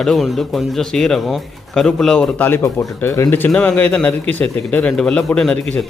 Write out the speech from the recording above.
கடுகு உளுந்து, கொஞ்சம் சீரகம், கருப்புல ஒரு தாளிப்பை போட்டுட்டு 2 சின்ன வெங்காயத்தை நறுக்கி சேர்த்துக்கிட்டு 2 வெள்ளைப்பூண்டு நறுக்கி சேர்த்து.